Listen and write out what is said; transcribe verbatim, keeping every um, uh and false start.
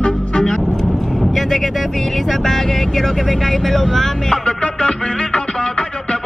Y antes que te feliz apague, quiero que venga y me lo mame. Antes que te feliz apague, yo te